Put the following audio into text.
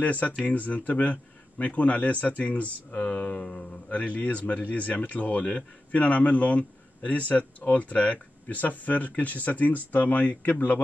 Settings، ننتبه ما يكون عليه settings release ما release، يعني مثل هولي فينا نعمل لهم reset all track، بيصفر كل شيء settings تا ما يكب.